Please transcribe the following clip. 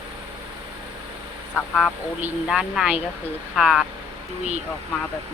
สภาพโอลิงด้านในก็คือขาดยุยออกมาแบบ